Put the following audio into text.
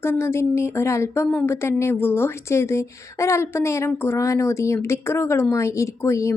ക്കുന്നതിന് ഒരല്പം മുമ്പ് തന്നെ വുളൂഹ് ചെയ്ത് ഒരല്പനേരം ഖുർആൻ ഓതിയും ദിക്റുകളുമായി ഇരിക്കുകയും.